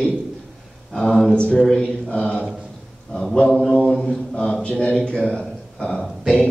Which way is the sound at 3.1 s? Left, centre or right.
Centre.